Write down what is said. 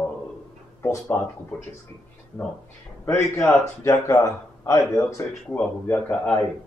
Pospátku po česky. No, prvýkrát vďaka aj DLCčku, alebo vďaka aj